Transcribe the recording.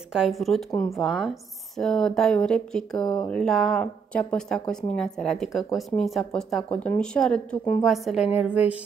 Că ai vrut cumva să dai o replică la ce a postat Cosmin aseară, adică Cosmin s-a postat cu o domnișoară, tu cumva să le enervezi.